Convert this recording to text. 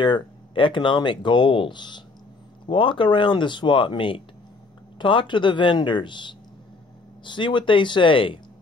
Their economic goals. Walk around the swap meet. Talk to the vendors. See what they say.